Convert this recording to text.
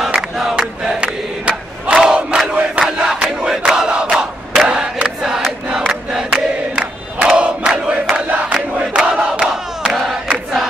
رحنا وانتهينا، عمال وفلاحين وطلبة، دقت ساعتنا وابتدينا، عمال وفلاحين وطلبة، دقت.